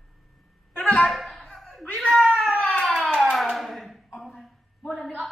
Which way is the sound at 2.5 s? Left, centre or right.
Left.